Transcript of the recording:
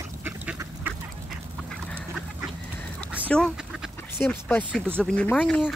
Все. Всем спасибо за внимание.